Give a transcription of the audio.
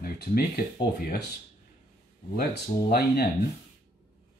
Now to make it obvious, let's line in.